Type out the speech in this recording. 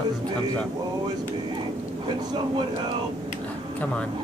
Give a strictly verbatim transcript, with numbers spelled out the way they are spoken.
Something comes up. Woe is me. Can someone help? Come on.